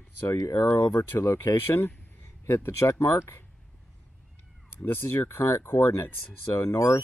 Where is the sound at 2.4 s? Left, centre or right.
Left.